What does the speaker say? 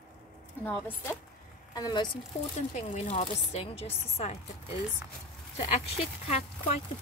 And harvest it. And the most important thing when harvesting, just a side tip, is to actually cut quite a